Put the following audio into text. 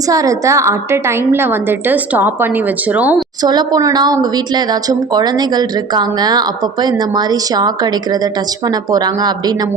மின்சாரத்தை at a டைமில் வந்துட்டு ஸ்டாப் பண்ணி வச்சிரும். சொல்ல போனோன்னா உங்கள் வீட்டில் ஏதாச்சும் குழந்தைகள் இருக்காங்க, அப்பப்போ இந்த மாதிரி ஷாக் அடிக்கிறத டச் பண்ண போகிறாங்க அப்படின்னும்.